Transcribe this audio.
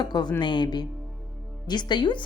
В небі. Дістаються.